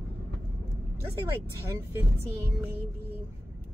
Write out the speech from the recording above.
Let's say like 10, 15 maybe.